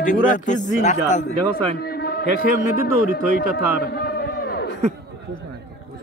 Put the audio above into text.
পুরা কি জিন্দা, দেখো চাইন, হে কেমনে দি দৌড়িত, এটা তার।